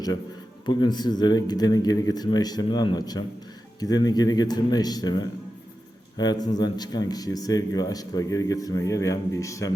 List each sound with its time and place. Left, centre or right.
0.6 s speech: centre